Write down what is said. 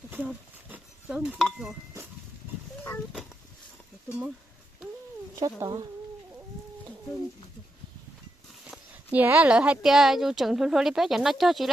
Chết tỏ. Dạ, lỡ hai tia dù chẳng thôi thôi đi bé cho nó cho chị.